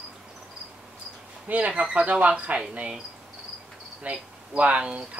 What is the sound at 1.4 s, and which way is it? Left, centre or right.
Speech, right.